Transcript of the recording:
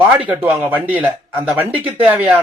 பாடி கட்டுவாங்க வண்டியில. அந்த வண்டிக்கு தேவையான.